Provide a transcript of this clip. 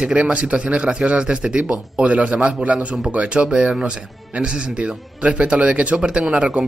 Se creen más situaciones graciosas de este tipo, o de los demás burlándose un poco de Chopper, no sé, en ese sentido. Respecto a lo de que Chopper tenga una.